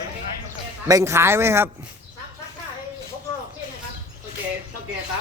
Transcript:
แบ่งขายไหมครับ